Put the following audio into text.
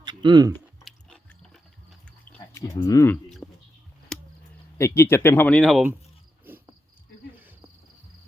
อืม อื้อหือ เอกกี้จะเต็มครับวันนี้นะครับผม